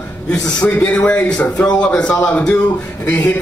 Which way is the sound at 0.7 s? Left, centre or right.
Centre.